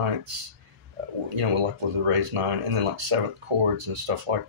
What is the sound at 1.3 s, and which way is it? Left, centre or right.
Speech, right.